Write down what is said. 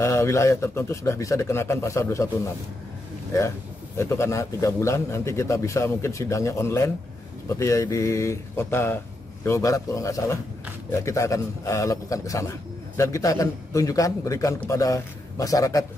Wilayah tertentu sudah bisa dikenakan pasal 216. Ya, itu karena 3 bulan, nanti kita bisa mungkin sidangnya online seperti ya di kota Jawa Barat kalau nggak salah. Ya, kita akan lakukan ke sana. Dan kita akan tunjukkan, berikan kepada masyarakat.